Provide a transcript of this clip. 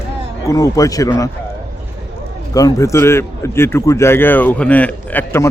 কোনো উপায় ছিল না, কারণ ভেতরে যেটুকু জায়গা ওখানে একটা।